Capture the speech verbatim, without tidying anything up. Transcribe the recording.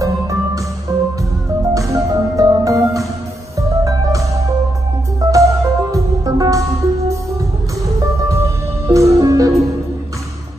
(no speech)